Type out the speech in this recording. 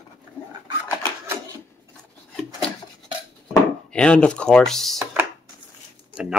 And of course, the